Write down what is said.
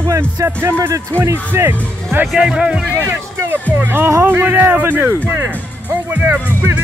When September the 26th, I gave her 26 dinner party on Homewood Avenue. Homewood Avenue.